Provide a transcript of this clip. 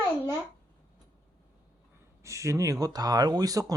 있네. 시진이 이거 다 알고 있었구나.